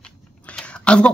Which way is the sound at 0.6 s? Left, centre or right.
Centre.